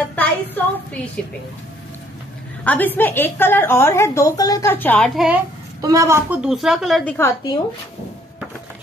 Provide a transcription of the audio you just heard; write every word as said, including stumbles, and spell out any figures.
सत्ताईस सौ free shipping. अब इसमें एक कलर और है, दो कलर का चार्ट है, तो मैं अब आपको दूसरा कलर दिखाती हूँ।